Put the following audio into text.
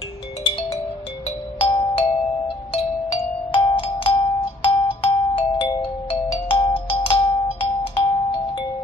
(no speech)